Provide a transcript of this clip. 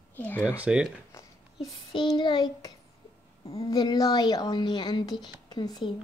Yeah. Yeah, see it? You see like the light on it and you can see.